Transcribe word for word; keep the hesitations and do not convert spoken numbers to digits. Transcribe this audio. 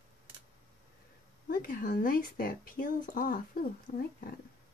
Look at how nice that peels off. Ooh, I like that.